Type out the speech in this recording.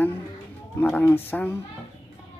Merangsang.